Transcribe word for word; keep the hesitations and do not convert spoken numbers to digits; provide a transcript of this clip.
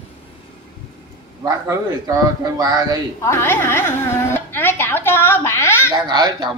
Quá khứ thì cho cho qua đi. Hỏi hỏi ai cạo cho bả? Đang ở chồng.